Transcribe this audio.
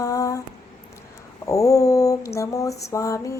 Om Namo Swami.